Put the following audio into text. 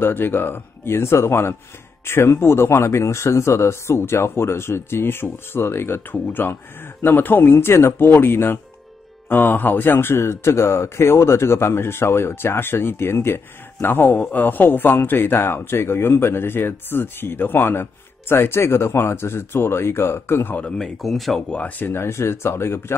的这个颜色的话呢，全部的话呢变成深色的塑胶或者是金属色的一个涂装。那么透明件的玻璃呢，好像是这个 KO 的这个版本是稍微有加深一点点。然后后方这一带啊，这个原本的这些字体的话呢，在这个的话呢，则是做了一个更好的美工效果啊，显然是找了一个比较。